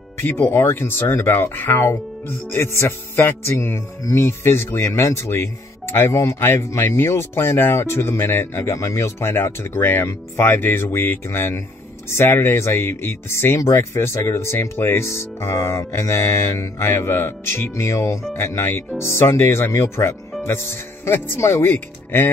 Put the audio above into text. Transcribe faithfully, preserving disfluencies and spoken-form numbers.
People are concerned about how it's affecting me physically and mentally. I've um, I have my meals planned out to the minute. I've got my meals planned out to the gram, five days a week. And then Saturdays I eat the same breakfast. I go to the same place. Um, and then I have a cheat meal at night. Sundays I meal prep. That's, that's my week. And